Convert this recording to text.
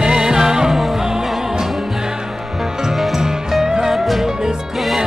My baby's come.